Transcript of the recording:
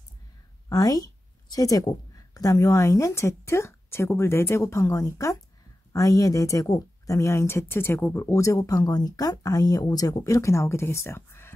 I 세제곱, 그 다음 요 i는 z 제곱을 4제곱한 거니까 i의 4제곱, 그 다음 이 i는 z제곱을 5제곱한 거니까 i의 5제곱 이렇게 나오게 되겠어요.